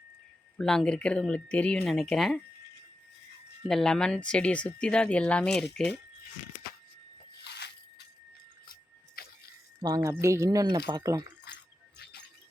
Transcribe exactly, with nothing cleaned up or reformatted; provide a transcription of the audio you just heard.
உள்ள அங்கே இருக்கிறது உங்களுக்கு தெரியும்னு நினைக்கிறேன். இந்த லெமன் செடியை சுற்றி தான் அது எல்லாமே இருக்குது. வாங்க அப்படியே இன்னொன்று பார்க்கலாம்.